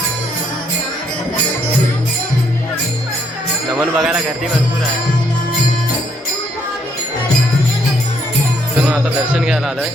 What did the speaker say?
नमन बघायला गर्दी भरपूर आहे. तर आता दर्शन घ्यायला आलोय.